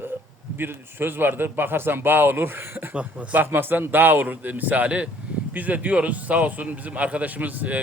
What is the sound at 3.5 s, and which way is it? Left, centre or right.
A man's voice, right.